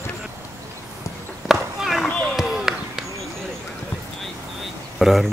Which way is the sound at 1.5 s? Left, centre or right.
Centre.